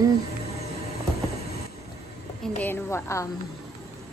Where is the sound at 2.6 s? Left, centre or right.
Centre.